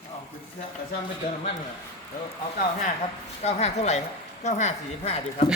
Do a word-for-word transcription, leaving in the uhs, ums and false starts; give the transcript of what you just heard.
เอาคุณแต่ซ้ำไม่เติมน้ำมันเหรอเดี๋ยวเอาเก้าห้าครับเก้าห้าเท่าไหร่ครับเก้าห้าสี่ห้าดีครับ